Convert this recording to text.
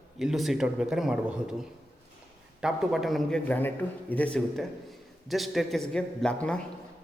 ಇಲ್ಲೂ seat out ಬೇಕಾದ್ರೆ ಮಾಡಬಹುದು. Top two bottom ನಮಗೆ ಗ್ರಾನೈಟು ಇದೇ ಸಿಗುತ್ತೆ. ಜಸ್ಟ್ ಸ್ಟೇರ್ಕೇಸ್ಗೆ ಬ್ಲಾಕ್ನ.